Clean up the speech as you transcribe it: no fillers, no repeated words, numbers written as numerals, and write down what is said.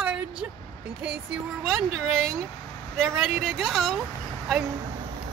In case you were wondering, they're ready to go. I'm